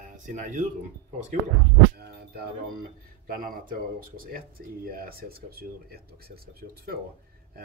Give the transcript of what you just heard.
Sina djurrum på skolorna. Där de bland annat då i årskurs 1 i sällskapsdjur 1 och sällskapsdjur 2.